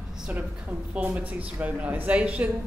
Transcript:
Sort of conformity to Romanisation.